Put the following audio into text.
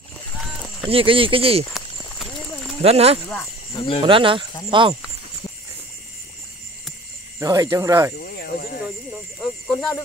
Cái gì, cái gì, cái gì? Rắn hả? Con rắn hả? Không. Rồi, trúng rồi. Con sao được.